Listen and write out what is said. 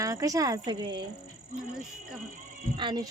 कशा आहात सगळे? नमस्कार. अनुष्का.